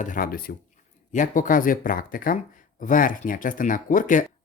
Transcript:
Градусів. Як показує практика, верхня частина курки.